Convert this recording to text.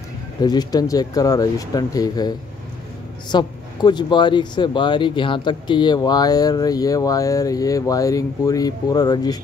Resistance check करा, resistance ठीक है। सब कुछ बारीक से बारीक, यहाँ तक कि ये वायर, ये वायर, ये वायरिंग पूरा।